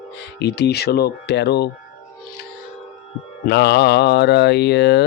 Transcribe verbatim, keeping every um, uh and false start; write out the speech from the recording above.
ইতি শ্লোক তেরো। নারায়ণ।